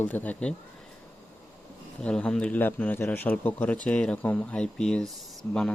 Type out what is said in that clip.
চলতে থাকে। তো আলহামদুলিল্লাহ, আপনারা যারা স্বল্প খরচে এরকম আইপিএস বানাতে।